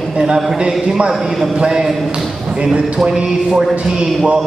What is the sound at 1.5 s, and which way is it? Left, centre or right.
Speech, centre.